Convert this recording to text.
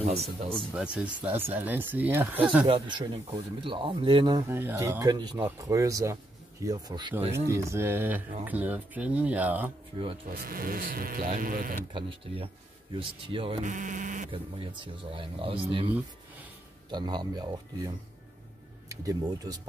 Hast du das. Und was ist das alles hier? Das wäre die schöne große Mittelarmlehne. Ja. Die könnte ich nach Größe hier verstellen. Durch diese Knöpfchen, ja. Für etwas größere, kleinere, dann kann ich die justieren. Könnten wir jetzt hier so rein rausnehmen. Dann haben wir auch die Modus.